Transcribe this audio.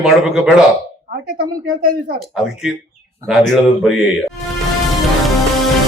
ಮಾಡ್ಬೇಕಾ ಬೇಡ? ಅದಕ್ಕೆ ತಮ್ಮಲ್ಲಿ ಕೇಳ್ತಾ ಇದೀವಿ ಸರ್. ಅದಕ್ಕೆ ನಾನು ಹೇಳೋದು ಬರೀ.